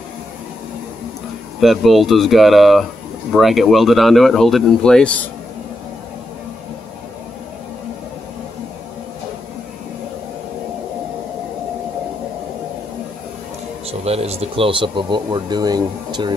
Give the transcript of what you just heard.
That bolt has got a bracket welded onto it, hold it in place. So that is the close-up of what we're doing to